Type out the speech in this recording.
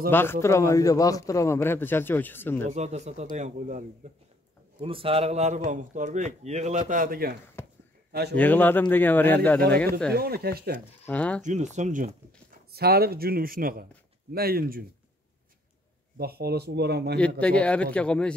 Baqib turaman uyda, baqib turaman, bir hafta charchov chiqsin deb. Bozorda sotadigan qo'ylar edi. Buni sariqlari bor, Muxtorbek, yig'latadigan. Yig'ladim degan variantlardan ekanda. Uni kashtan. Aha. Juni sim jun. Sariq juni shunaqa. Mayin jun. Xudo xohlasa ular ham Ertaga abidga qolmay.